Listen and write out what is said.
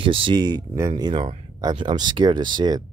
You can see, then, you know, I'm scared to say it.